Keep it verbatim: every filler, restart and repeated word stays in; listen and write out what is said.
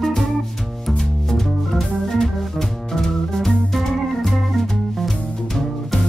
(no speech)